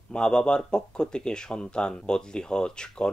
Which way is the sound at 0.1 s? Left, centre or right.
Left.